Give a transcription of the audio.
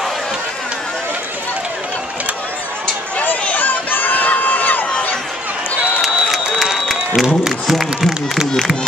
And a whole slaughter coming from the